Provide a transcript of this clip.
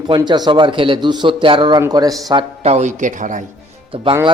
50 over খেলে 213 run করে 7টা wicket হারায়। তো বাংলা।